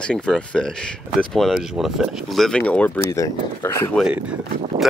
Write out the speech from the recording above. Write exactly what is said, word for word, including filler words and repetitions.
Asking for a fish. At this point, I just want a fish. Living or breathing. Or wait.